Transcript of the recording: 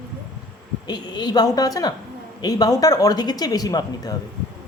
এই বাহুটা আছে না, এই বাহুটার অর্ধেকের চেয়ে বেশি মাপ নিতে হবে।